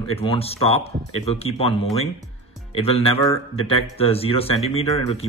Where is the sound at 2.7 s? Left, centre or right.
Centre.